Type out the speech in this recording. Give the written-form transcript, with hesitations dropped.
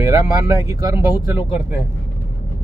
मेरा मानना है कि कर्म बहुत से लोग करते हैं।